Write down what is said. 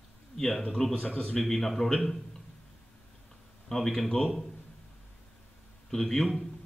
Yeah, the group is successfully been uploaded. Now we can go to the view.